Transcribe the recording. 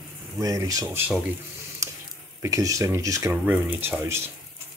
Really sort of soggy, because then you're just going to ruin your toast.